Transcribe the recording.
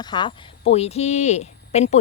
คะ ปุ๋ยที่เป็นปุ๋ย